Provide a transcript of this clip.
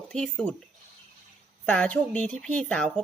ที่สุด สาโชคดีที่พี่สาวเขา